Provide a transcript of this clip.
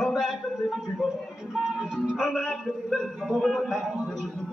Come back to me, come back to me, come over back with you.